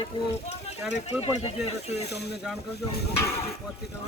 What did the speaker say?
લોકો ક્યારેક કોઈ પણ જગ્યાએ રસોઈ હોય તો અમને જાણ કરજો, અમે લોકો સુધી પહોંચતી કરવા.